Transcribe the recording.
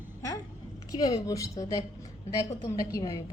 হ্যাঁ, কিভাবে বসতো দেখো তোমরা কিভাবে।